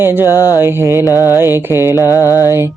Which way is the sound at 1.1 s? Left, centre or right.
Left.